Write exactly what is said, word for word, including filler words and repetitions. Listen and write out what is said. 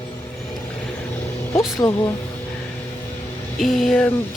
Послугу. І.